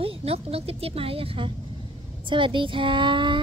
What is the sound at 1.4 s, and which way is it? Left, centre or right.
A woman's voice, right.